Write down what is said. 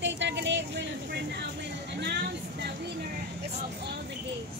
Later gali will announce the winner of all the games.